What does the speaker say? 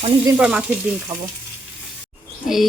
অনেকদিন পর মাছের ডিম খাবো। এই।